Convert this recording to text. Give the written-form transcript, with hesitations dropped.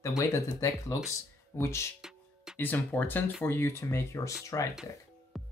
The way that the deck looks, which is important for you to make your Stride deck.